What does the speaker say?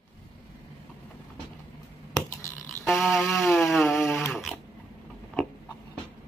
(no speech)